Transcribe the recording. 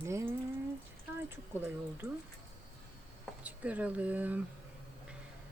Ay, çok kolay oldu. Çıkaralım.